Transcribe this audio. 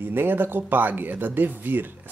E nem é da Copag, é da Devir.